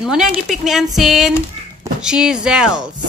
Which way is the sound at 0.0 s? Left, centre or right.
Centre.